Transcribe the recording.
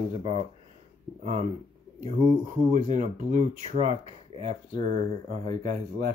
About who was in a blue truck after you guys left.